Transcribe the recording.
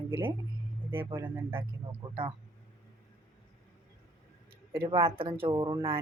ഇതേപോലെ ഒന്ന് ഉണ്ടാക്കി നോക്കൂ കേട്ടോ. ഒരു പാത്രം ചോറുണ്ണാൻ.